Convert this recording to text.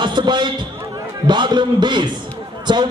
Last point Baglung 20।